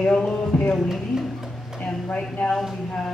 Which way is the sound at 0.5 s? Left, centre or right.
Left.